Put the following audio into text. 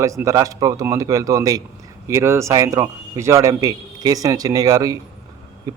ఆలోచనతో రాష్ట్ర ప్రభుత్వం ముందుకు వెళ్తోంది. ఈరోజు సాయంత్రం విజయవాడ ఎంపీ కేశినేని చిన్ని గారు.